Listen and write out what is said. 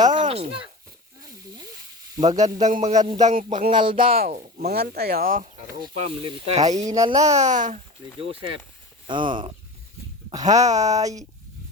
Yan. Magandang magandang pangal daw. Mangan tayo. Karupam limtay Kainan na. ni Joseph. Oh. Hi.